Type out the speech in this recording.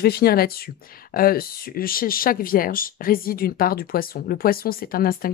Je vais finir là-dessus. Chez chaque vierge réside une part du poisson. Le poisson, c'est un instinct.